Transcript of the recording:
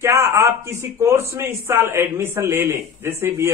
क्या आप किसी कोर्स में इस साल एडमिशन ले लें, जैसे बीए।